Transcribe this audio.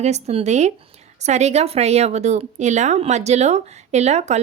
లాగేస్తుంది, సరిగా ఫ్రై అవ్వదు. ఇలా మధ్యలో ఇలా.